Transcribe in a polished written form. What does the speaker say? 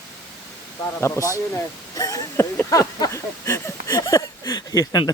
Tapos- Para babae yun eh. Yan.